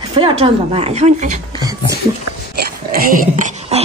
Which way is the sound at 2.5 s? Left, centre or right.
Right.